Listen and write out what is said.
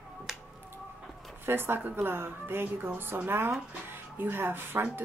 Fits like a glove. There you go. So now you have front.